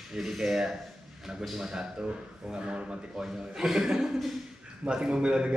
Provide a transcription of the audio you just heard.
Jadi kayak anak gue cuma satu, gue nggak mau lu mati konyol. Mati membela negara.